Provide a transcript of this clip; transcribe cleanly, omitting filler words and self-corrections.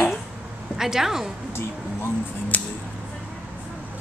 I don't. Deep lung thing to do.